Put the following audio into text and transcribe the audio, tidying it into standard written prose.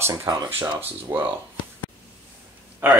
And comic shops as well. Alright,